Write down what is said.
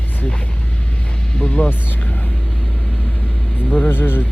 Будь ласка, збережи життя.